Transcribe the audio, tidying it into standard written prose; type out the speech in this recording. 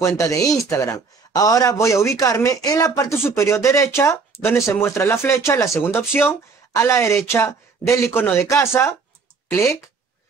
Cuenta de Instagram. Ahora voy a ubicarme en la parte superior derecha, donde se muestra la flecha, la segunda opción, a la derecha del icono de casa. Clic.